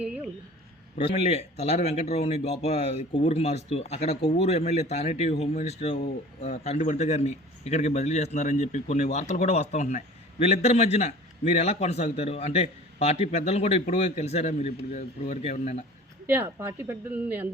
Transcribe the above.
ఉన్నారు. ఎమ్మెల్యే తలారి వెంకట్రావుని కొవ్వూరుకు మారుస్తూ అక్కడ Kovvur MLA Taneti home minister Taneti Vanitha గారిని ఇక్కడికి బదిలీ చేస్తున్నారని చెప్పి కొన్ని వార్తలు కూడా వస్తూ ఉంటున్నాయి. వీళ్ళిద్దరి మధ్యన మీరు ఎలా కొనసాగుతారు? అంటే పార్టీ పెద్దలను కూడా ఇప్పుడు కలిసారా మీరు ఇప్పుడు వరకు ఎవరినైనా? యా, పార్టీ పెద్దల్ని.